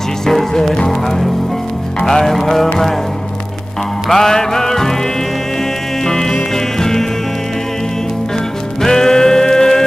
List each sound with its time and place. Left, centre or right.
0.3 s music: centre
4.1 s music: centre
6.0 s music: centre
8.8 s music: centre